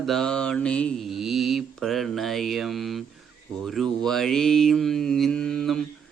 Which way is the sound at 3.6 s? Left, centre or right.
Centre.